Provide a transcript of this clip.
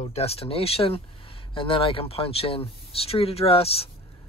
Destination, and then I can punch in street address.